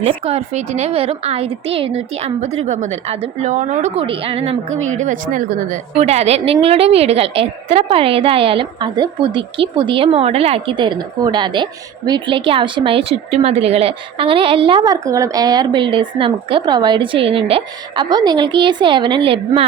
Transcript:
Square ഫീറ്റിന് വെറും 1750 രൂപ മുതൽ, അതും ലോണോട് കൂടിയാണ് നമുക്ക് വീട് വെച്ച് നൽകുന്നത്. കൂടാതെ നിങ്ങളുടെ വീടുകൾ എത്ര പഴയതായാലും അത് പുതുക്കി പുതിയ മോഡലാക്കി തരുന്നു. കൂടാതെ വീട്ടിലേക്ക് ആവശ്യമായ ചുറ്റുമതിലുകൾ, അങ്ങനെ എല്ലാ വർക്കുകളും AR builders നമുക്ക് പ്രൊവൈഡ് ചെയ്യുന്നുണ്ട്. അപ്പോൾ നിങ്ങൾക്ക് ഈ സേവനം ലഭ്യമാ.